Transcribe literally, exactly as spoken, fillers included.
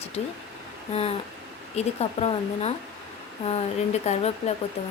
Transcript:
வச்சுட்டு இதுக்கப்புறம் வந்து நான் ரெண்டு கருவேப்பிலை கொத்தை.